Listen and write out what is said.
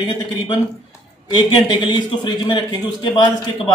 तकरीबन 1 घंटे के लिए इसको फ्रिज में रखेंगे, उसके बाद इसके कबाब।